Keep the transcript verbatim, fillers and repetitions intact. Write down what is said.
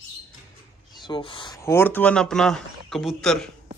सो fourth one अपना कबूतर।